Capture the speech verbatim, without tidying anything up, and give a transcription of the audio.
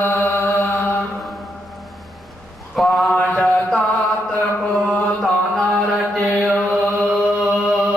پانچ تات کو تن رچیو۔